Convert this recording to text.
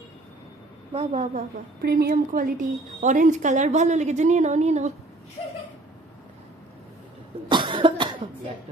বাহ বাহ বাহ বাহ, premium quality, orange colour, ভালো লেগেছে, নিয়ে নাও নিয়ে নাও।